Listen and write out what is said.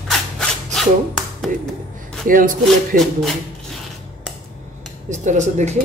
इसको ये अंश को मैं फेंक दूँगी इस तरह से। देखिए।